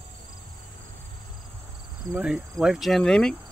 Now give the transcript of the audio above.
My wife, Janet Amick.